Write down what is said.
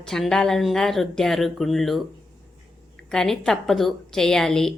చండాలంగా రుద్దారు గుండ్లు, కానీ తప్పదు, చేయాలి.